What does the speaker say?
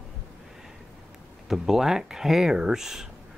The black hairs